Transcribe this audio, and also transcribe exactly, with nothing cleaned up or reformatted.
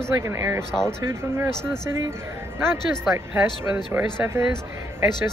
Like an area of solitude from the rest of the city. Not just like Pest where the tourist stuff is, it's just